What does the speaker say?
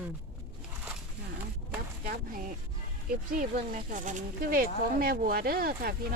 ค่ะจับให้ FC เบิ่งนะคะวันนี้คือเลขของแม่บัวเด้อค่ะพี่